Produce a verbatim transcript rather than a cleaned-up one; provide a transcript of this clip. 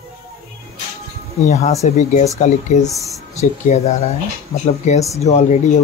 यहाँ से भी गैस का लीकेज चेक किया जा रहा है, मतलब गैस जो ऑलरेडी है।